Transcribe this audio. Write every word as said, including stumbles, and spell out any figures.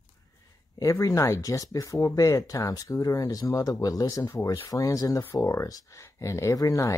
Every night just before bedtime, Scooter and his mother would listen for his friends in the forest, and every night.